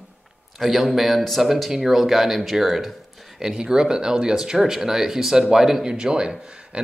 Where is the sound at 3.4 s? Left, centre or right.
Centre.